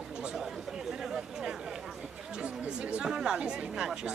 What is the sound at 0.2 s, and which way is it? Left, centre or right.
Chatter, centre.